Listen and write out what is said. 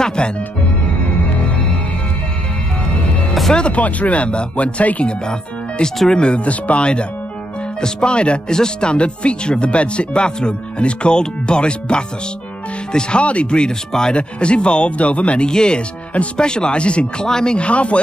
Tap end. A further point to remember when taking a bath is to remove the spider. The spider is a standard feature of the bedsit bathroom and is called Boris Bathus. This hardy breed of spider has evolved over many years and specialises in climbing halfway